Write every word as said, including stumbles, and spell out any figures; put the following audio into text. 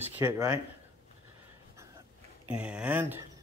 Kit, right? And